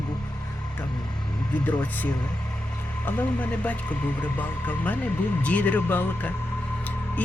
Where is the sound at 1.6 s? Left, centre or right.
Left.